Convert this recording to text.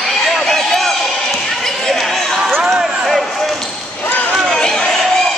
Back out, back out. Drive, Payson.